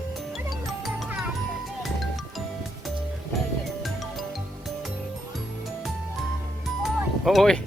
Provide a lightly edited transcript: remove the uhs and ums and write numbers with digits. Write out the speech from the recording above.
โอ้ย